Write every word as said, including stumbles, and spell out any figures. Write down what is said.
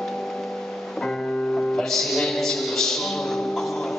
Ma il silenzio da solo ancora.